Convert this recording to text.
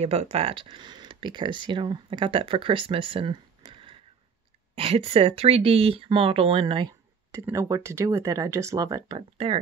About that because, you know, I got that for Christmas and it's a 3D model and I didn't know what to do with it. I just love it, but there.